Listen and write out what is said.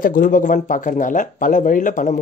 குரு பகவான் பார்க்கறதுனால பல வழியில பணம்.